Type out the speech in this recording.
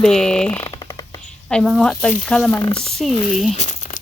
Ay manguha tag kalamansi.